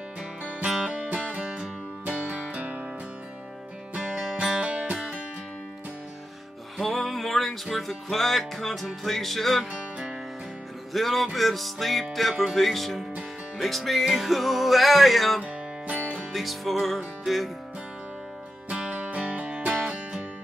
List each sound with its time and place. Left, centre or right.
0.8 s music: right
4.0 s music: centre
4.6 s music: right
6.8 s music: centre
10.9 s music: centre
15.4 s music: right
16.3 s music: centre
18.7 s music: right
18.9 s music: right